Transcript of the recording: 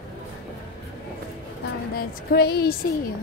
Wow, that's crazy.